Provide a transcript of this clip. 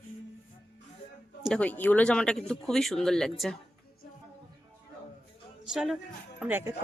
দেখো, ইয়েলো জামাটা কিন্তু খুবই সুন্দর লাগছে। চলো আমরা এক এক।